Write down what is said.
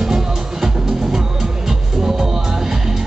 Up from the floor.